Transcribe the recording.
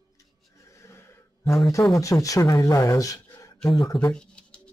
Now you don't want to do too many layers, it'll look a bit